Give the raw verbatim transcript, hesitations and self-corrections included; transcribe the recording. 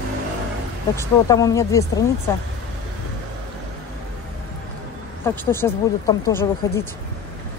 Так что там у меня две страницы. Так что сейчас будут там тоже выходить.